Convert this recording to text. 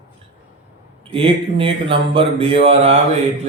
એક ને એક નંબર બે વાર આવે એટલે.